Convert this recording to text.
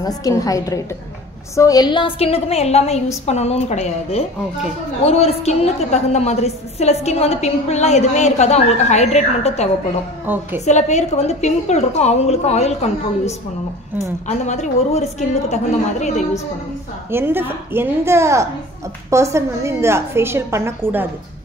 Skin hydrate. So எல்லா ஸ்கின்னுக்குமே எல்லாமே use பண்ணணும்னு கிடையாது. ஒரு ஒரு ஸ்கின்னுக்கு தகுந்த மாதிரி. சில ஸ்கின் வந்து பிம்பிள்லாம் எதுவுமே இருக்காது, அவங்களுக்கு ஹைட்ரேட் மட்டும் தேவைப்படும். சில பேருக்கு வந்து பிம்பிள் இருக்கும், அவங்களுக்கு oil control use பண்ணணும். அந்த மாதிரி ஒரு ஒரு ஸ்கின்னுக்கு தகுந்த மாதிரி இதை யூஸ் பண்ணணும். எந்த பர்சன் வந்து இந்த ஃபேஷியல் பண்ணக்கூடாது?